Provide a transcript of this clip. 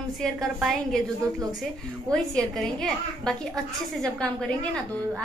Share कर पाएंगे जो दोस्त लोग से वही शेयर करेंगे, बाकी अच्छे से जब काम करेंगे ना तो।